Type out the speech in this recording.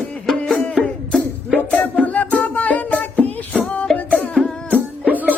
লোকে বলে বাবাই নাকি সব জানে।